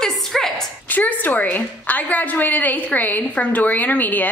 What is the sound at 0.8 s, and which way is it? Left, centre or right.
A woman's voice, left.